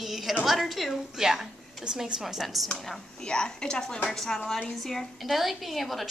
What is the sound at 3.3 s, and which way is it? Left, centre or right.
Speech, centre.